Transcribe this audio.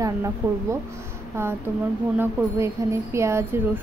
রান্না করব, তোমার ভুনা করব। এখানে পেঁয়াজ, রসুন।